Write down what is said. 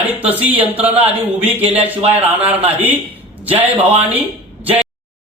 आणि तशी यंत्रणा आम्ही उभी केल्याशिवाय राहणार नाही. जय भवानी, जय.